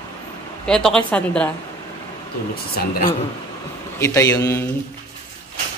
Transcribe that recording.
Kaya ito kay Sandra. Tulog si Sandra. Ito yung